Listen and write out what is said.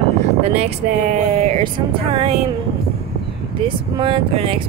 The next day or sometime this month or next.